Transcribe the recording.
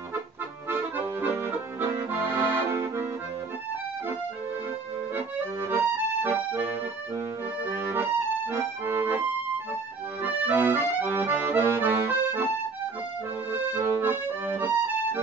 (no speech)